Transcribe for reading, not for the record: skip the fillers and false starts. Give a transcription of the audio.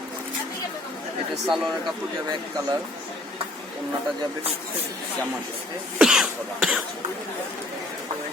এটা সালোয়ারের কাপড় যাবে এক কালার, ওড়নাটা যাবে হচ্ছে জামার সাথে করা।